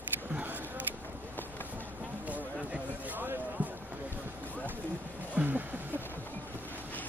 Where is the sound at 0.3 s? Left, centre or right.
Right.